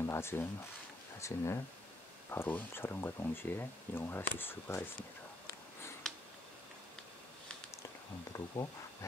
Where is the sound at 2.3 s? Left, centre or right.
Left.